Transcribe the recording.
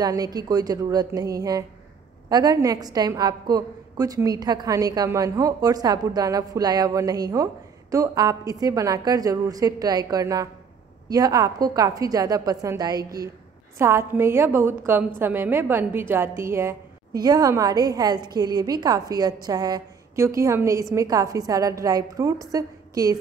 डालने की कोई ज़रूरत नहीं है। अगर नेक्स्ट टाइम आपको कुछ मीठा खाने का मन हो और साबूदाना फुलाया हुआ नहीं हो तो आप इसे बनाकर ज़रूर से ट्राई करना, यह आपको काफ़ी ज़्यादा पसंद आएगी। साथ में यह बहुत कम समय में बन भी जाती है। यह हमारे हेल्थ के लिए भी काफ़ी अच्छा है क्योंकि हमने इसमें काफ़ी सारा ड्राई फ्रूट्स,